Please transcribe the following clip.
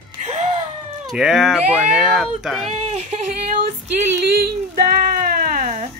Que é bonita! Meu Deus, que linda!